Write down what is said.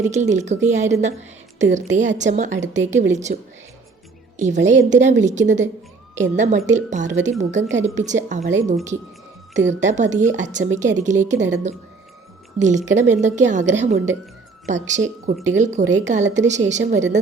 അരികിൽ നിൽക്കുകയായിരുന്ന തീർത്ഥയെ അച്ചമ്മ അടുത്തേക്ക് വിളിച്ചു. ഇവളെ എന്തിനാ വിളിക്കുന്നത് എന്ന മട്ടിൽ പാർവതി മുഖം കനിപ്പിച്ച് അവളെ നോക്കി. തീർത്ഥ പതിയെ അച്ചമ്മയ്ക്ക് അരികിലേക്ക് നടന്നു. നിൽക്കണമെന്നൊക്കെ ആഗ്രഹമുണ്ട്, പക്ഷേ കുട്ടികൾ കുറേ കാലത്തിന് ശേഷം വരുന്ന.